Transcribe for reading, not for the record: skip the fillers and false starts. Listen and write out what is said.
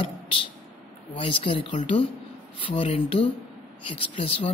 Y square equal to 4 into x plus 1.